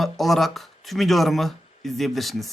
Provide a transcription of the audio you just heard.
olarak tüm videolarımı izleyebilirsiniz.